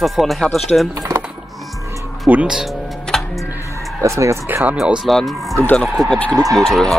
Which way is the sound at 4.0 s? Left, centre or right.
Right.